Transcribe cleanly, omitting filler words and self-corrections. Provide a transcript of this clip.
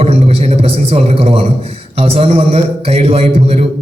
ഉണ്ട്, പക്ഷേ അതിന്റെ പ്രസൻസ് വളരെ കുറവാണ്. അവസാനം വന്ന് കൈയ്യടി വാങ്ങി പോകുന്നൊരു.